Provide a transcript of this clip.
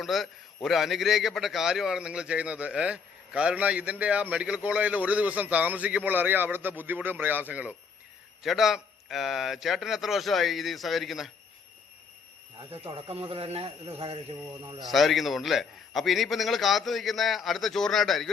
ഒരു അനുഗ്രഹിക്കപ്പെട്ട കാര്യമാണ് നിങ്ങൾ ചെയ്യുന്നത്. കാരണം ഇതിന്റെ ആ മെഡിക്കൽ കോളേജിൽ ഒരു ദിവസം താമസിക്കുമ്പോൾ അറിയാം അവിടുത്തെ ബുദ്ധിമുട്ടും പ്രയാസങ്ങളും. ചേട്ടാ, ചേട്ടൻ എത്ര വർഷമായി ഇത് സഹകരിക്കുന്നത്? അത് തുടക്കം മുതൽ തന്നെ ഇത് സഹകരിച്ച് പോകുന്നുള്ള. സഹകരിക്കുന്നുണ്ടല്ലേ? അപ്പൊ ഇനിയിപ്പോ നിങ്ങൾ കാത്തു നിൽക്കുന്ന അടുത്ത ചോറിനായിട്ടായിരിക്കും.